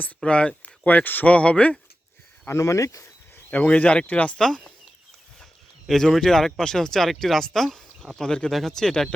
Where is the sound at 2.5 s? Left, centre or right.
Left.